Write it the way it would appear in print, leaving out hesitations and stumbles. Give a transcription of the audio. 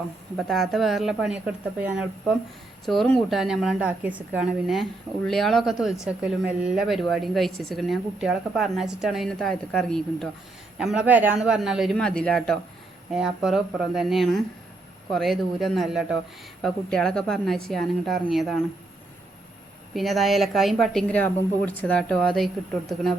അപ്പോൾ താത്ത വേറെയുള്ള പണിയൊക്കെ എടുത്തപ്പോൾ ഞാൻ എളുപ്പം ചോറും കൂട്ടാൻ നമ്മളുണ്ടാക്കി വെച്ചിരിക്കുകയാണ്. പിന്നെ ഉള്ളിയാളൊക്കെ തൊലിച്ചക്കലും എല്ലാ പരിപാടിയും കഴിച്ച് വെച്ചിരിക്കണം. ഞാൻ കുട്ടികളൊക്കെ പറഞ്ഞയച്ചിട്ടാണ് പിന്നെ താഴത്തേക്ക് ഇറങ്ങിയിരിക്കുന്നത് കേട്ടോ. നമ്മളെ പെരാന്ന് പറഞ്ഞാൽ ഒരു മതിലാട്ടോ, അപ്പുറം ഇപ്പുറം തന്നെയാണ്, കുറേ ദൂരമൊന്നുമല്ല കേട്ടോ. അപ്പോൾ കുട്ടികളൊക്കെ പറഞ്ഞയച്ച് ഞാനിങ്ങോട്ട് ഇറങ്ങിയതാണ്. പിന്നെ അതാ ഏലക്കായും പട്ടിയും ഗ്രാമ്പും പൊടിച്ചതാട്ടോ, അതൊക്കെ ഇട്ട് കൊടുത്തിക്കണ.